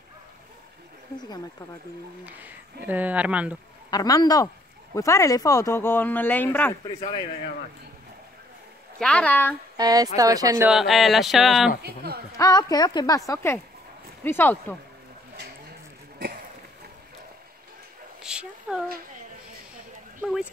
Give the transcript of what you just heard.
Come si chiama il papà di Armando. Armando, vuoi fare le foto con lei in braccio? Presa lei la macchina. Chiara? Sta facendo... Lascia... Ah, ok, basta, ok. Risolto. Ciao. Ma vuoi